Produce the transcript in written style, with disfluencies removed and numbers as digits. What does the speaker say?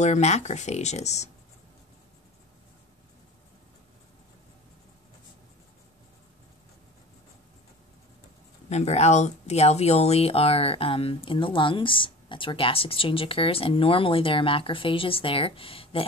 Macrophages. Remember, the alveoli are in the lungs. That's where gas exchange occurs, and normally there are macrophages there that